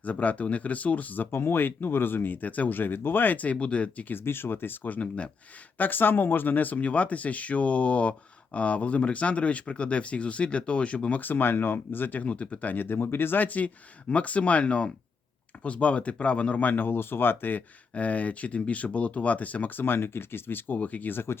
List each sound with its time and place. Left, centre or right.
0.0 s speech: left
1.3 s speech: left
4.1 s speech: left
4.9 s speech: left
5.7 s speech: left
11.2 s speech: left
12.2 s speech: left
12.7 s speech: left
17.9 s speech: left
19.8 s speech: left